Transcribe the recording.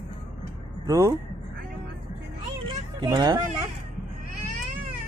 Bro, gimana?